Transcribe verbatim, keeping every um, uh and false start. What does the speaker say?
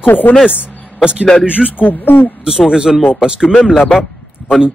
Cojones, parce qu'il est allé jusqu'au bout de son raisonnement. Parce que même là-bas, en